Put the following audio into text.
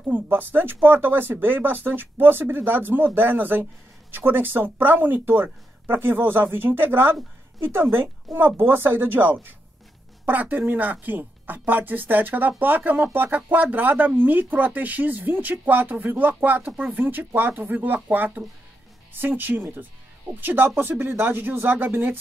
Com bastante porta USB e bastante possibilidades modernas aí de conexão para monitor, para quem vai usar vídeo integrado, e também uma boa saída de áudio. Para terminar aqui a parte estética da placa, é uma placa quadrada micro ATX 24,4 por 24,4 centímetros, o que te dá a possibilidade de usar gabinetes.